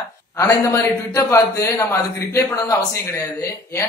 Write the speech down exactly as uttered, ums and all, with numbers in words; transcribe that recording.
ஆனா இந்த மாதிரி ட்விட்டை பார்த்து நம்ம அதுக்கு ரிப்ளை பண்ணணும்னு அவசியம் கிடையாது. ஏன்?